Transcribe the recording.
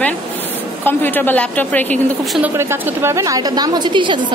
Computer বা laptop রেখে কিন্তু খুব সুন্দর করে কাজ করতে পারবেন। আর এটার দাম হচ্ছে 30,000।